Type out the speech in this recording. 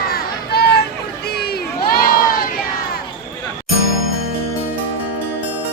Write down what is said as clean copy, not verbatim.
Mangalmurti.